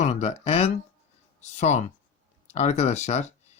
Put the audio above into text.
Sonunda en son arkadaşlar.